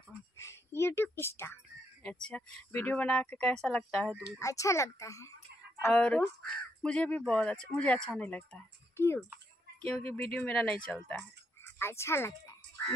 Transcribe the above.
YouTube star. अच्छा, video बना के कैसा लगता है तुमको? अच्छा लगता है। और मुझे भी बहुत अच्छा, मुझे अच्छा नहीं लगता है। क्यों? क्योंकि वीडियो मेरा नहीं चलता है। अच्छा लगता है।